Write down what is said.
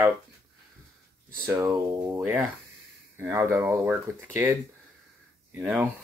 So, yeah. You know, I've done all the work with the kid, you know.